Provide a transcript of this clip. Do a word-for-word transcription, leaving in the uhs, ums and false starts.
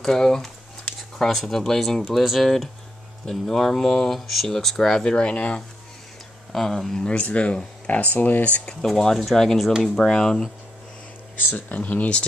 Go cross with the Blazing Blizzard, the normal. She looks gravid right now. Um, there's the basilisk. The water dragon's really brown, so, and he needs to.